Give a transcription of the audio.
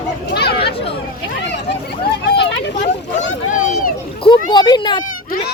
খুব গভীর না তুমি।